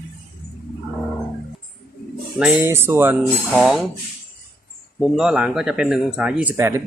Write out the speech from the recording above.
ในส่วนของ มุมล้อหลังก็จะเป็น 1 องศา 28 ริบ